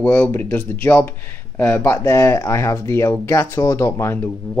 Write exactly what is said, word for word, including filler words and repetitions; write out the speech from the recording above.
World, but it does the job. Uh, back there I have the Elgato, don't mind the